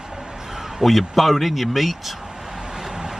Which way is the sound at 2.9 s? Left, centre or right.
Right.